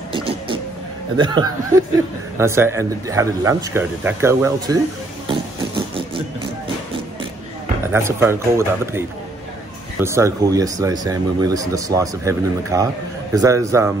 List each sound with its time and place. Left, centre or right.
0.1 s vehicle: centre
1.1 s speech: centre
7.9 s speech: centre
10.0 s speech: centre